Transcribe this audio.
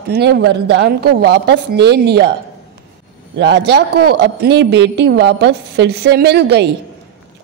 अपने वरदान को वापस ले लिया। राजा को अपनी बेटी वापस फिर से मिल गई।